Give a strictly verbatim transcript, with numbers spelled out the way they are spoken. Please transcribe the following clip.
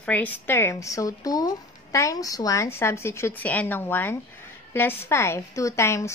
First term. So, two times one, substitute si n ng one, plus five. two times